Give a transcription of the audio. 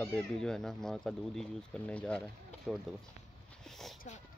Baby जो है ना, माँ का दूध ही यूज़ करने जा रहा है। छोड़ दो बस।